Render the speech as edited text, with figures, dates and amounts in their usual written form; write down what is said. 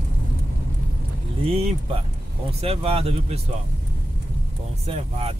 Limpa, conservada, viu, pessoal? Conservada.